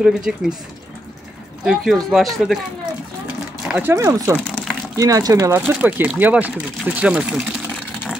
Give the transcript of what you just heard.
Durabilecek miyiz? Döküyoruz, başladık. Açamıyor musun? Yine açamıyorlar. Tut bakayım. Yavaş kızım, sıçramasın.